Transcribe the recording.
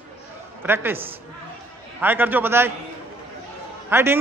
Practice. હાય કરજો બધાય. હાય.